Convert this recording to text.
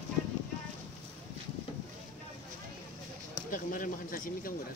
Kita kemarin makan sashimi kamu udah.